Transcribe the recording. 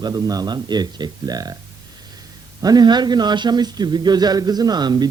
Kadınlarla erkekler. Hani her gün akşamüstü bir güzel kızına bir